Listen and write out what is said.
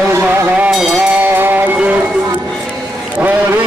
Maharaj.